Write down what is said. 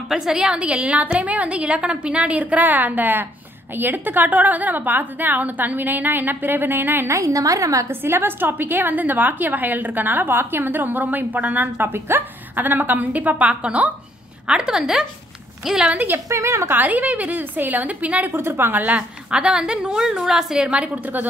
கம்பல்சரியாக வந்து எல்லாத்துலேயுமே வந்து இலக்கணம் பின்னாடி இருக்கிற அந்த எடுத்துக்காட்டோட வந்து நம்ம பார்த்து தான் ஆகணும். தன்வினைனா என்ன, பிறவினைனா என்ன, இந்த மாதிரி நமக்கு சிலபஸ் டாப்பிக்கே வந்து இந்த வாக்கிய வகைகள் இருக்கனால வாக்கியம் வந்து ரொம்ப ரொம்ப இம்பார்ட்டண்டான டாபிக்கு, அதை நம்ம கண்டிப்பாக பார்க்கணும். அடுத்து வந்து இதில் வந்து எப்பயுமே நமக்கு அறிவை விரிசையில் வந்து பின்னாடி கொடுத்துருப்பாங்கல்ல, அதை வந்து நூலாசிரியர் மாதிரி கொடுத்துருக்கிறது.